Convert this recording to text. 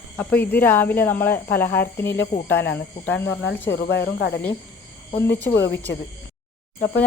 അപ്പോൾ ഇത് രാവിലെ നമ്മളെ പലഹാരത്തിനുള്ള കൂട്ടാനാണ്. കൂട്ടാൻ എന്ന് പറഞ്ഞാൽ ചെറുപയറും കടലയും ഒന്നിച്ച് വേവിച്ചത്. അപ്പോൾ.